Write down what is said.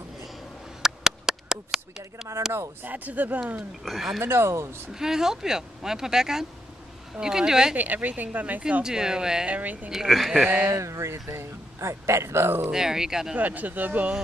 Oops, we got to get them on our nose. Bad to the bone. On the nose. I'm trying to help you. Want to put it back on? Oh, You can do it. Everything by myself. You can do it. Everything by You can do it. Everything. All right, bad to the bone. There, you got it. Bad to the bone.